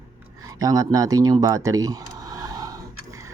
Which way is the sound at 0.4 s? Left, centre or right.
Centre.